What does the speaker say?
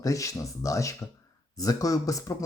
Математична задачка, з якою без проблем.